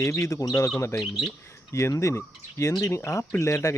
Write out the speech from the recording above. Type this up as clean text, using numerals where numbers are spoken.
ചെയ്ത് കൊണ്ടു നടക്കുന്ന ടൈമിൽ എന്തിന് ആ പിള്ളേരുടെ.